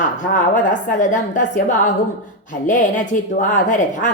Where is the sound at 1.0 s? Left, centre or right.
Left.